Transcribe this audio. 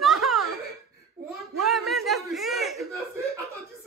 No. 1 minute, that's it. That's it. I thought you said.